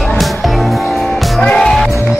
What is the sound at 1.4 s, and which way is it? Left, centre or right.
Music, centre.